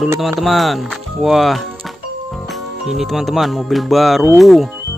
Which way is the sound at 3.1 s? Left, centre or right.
Centre.